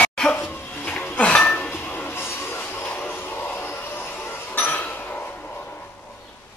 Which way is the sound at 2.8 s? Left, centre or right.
Left.